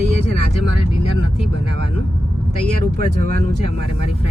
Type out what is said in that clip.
જઈએ છે ને આજે મારે ડિનર નથી બનાવવાનું, તૈયાર ઉપર જવાનું છે અમારે મારી.